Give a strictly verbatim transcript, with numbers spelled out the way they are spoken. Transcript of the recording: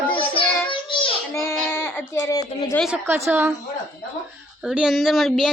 છે અને અત્યારે તમે જોઈ શકો છો, વિડીયો અંદર મારી બેન.